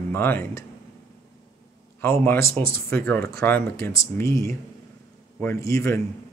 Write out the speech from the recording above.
Mind. How am I supposed to figure out a crime against me when even